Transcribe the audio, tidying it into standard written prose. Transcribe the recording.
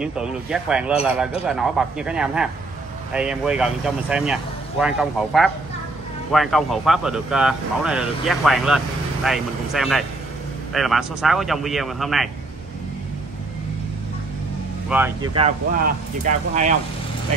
Những tượng được dát vàng lên là rất là nổi bật nha cả nhà mình ha. Đây em quay gần cho mình xem nha. Quan Công Hộ Pháp. Quan Công Hộ Pháp là được mẫu này là được dát vàng lên. Đây mình cùng xem đây. Đây là mã số 6 ở trong video ngày hôm nay. Rồi chiều cao của hai ông. Đây.